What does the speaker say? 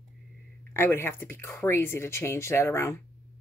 I would have to be crazy to change that around.